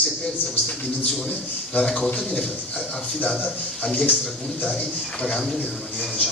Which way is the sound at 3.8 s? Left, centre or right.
Left.